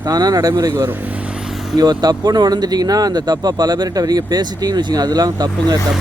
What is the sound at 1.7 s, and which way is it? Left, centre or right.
Speech, right.